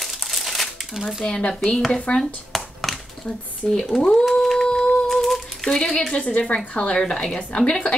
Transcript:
Unless they end up being different. Let's see. Ooh! So we do get just a different colored, I guess. I